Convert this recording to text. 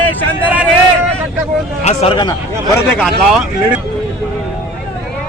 आज सारखा ना परत एक हात लावा लेडीज.